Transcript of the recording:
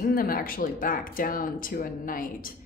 Them actually back down to a knight.